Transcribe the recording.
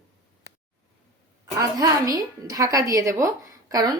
আধা আমি ঢাকা দিয়ে দেব, কারণ।